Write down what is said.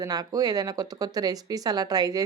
నాకు. ఏదైనా కొత్త కొత్త రెసిపీస్ అలా ట్రై.